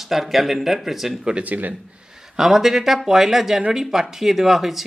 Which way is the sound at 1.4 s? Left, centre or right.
Right.